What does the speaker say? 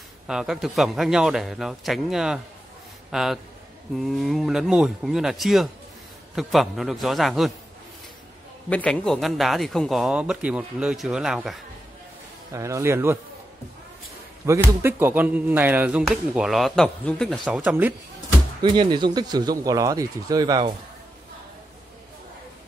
Các thực phẩm khác nhau để nó tránh lấn mùi cũng như là chia thực phẩm nó được rõ ràng hơn. Bên cánh của ngăn đá thì không có bất kỳ một nơi chứa nào cả. Đấy, nó liền luôn. Với cái dung tích của con này là dung tích của nó tổng dung tích là 600 lít. Tuy nhiên thì dung tích sử dụng của nó thì chỉ rơi vào.